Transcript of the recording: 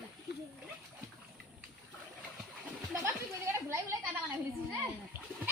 বাবা, তুই ওই জায়গাটা ঘুলাই ঘুলাই কাদা বানাই ফেলেছিস রে।